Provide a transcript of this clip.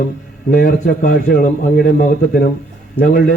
നേർച്ച കാഴ്ചകളും അങ്ങയുടെ മഹത്വത്തിനും ഞങ്ങളുടെ.